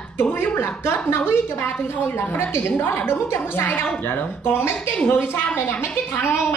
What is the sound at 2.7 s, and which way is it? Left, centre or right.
Speech, left.